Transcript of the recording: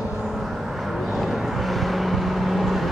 (no speech)